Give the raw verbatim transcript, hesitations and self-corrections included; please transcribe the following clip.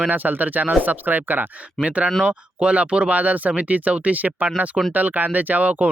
नवीन असाल तर channel subscribe करा. मित्रांनो, कोल्हापूर बाजार समिती चौतीसशे पन्नास क्विंटल कांद्याची आवक होऊन.